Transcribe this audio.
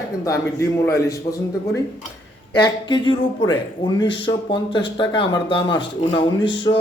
কিন্তু আমি ডিমওয়ালা ইলিশ পছন্দ করি। 1 কেজির উপরে 1950 টাকা আমার দাম আসছে, না 1900।